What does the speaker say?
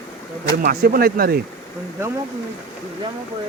अरे, मासे पण आहेत ना रे. पण.